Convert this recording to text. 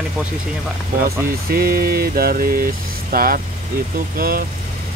Ini posisinya, Pak? Berapa? Posisi dari start itu ke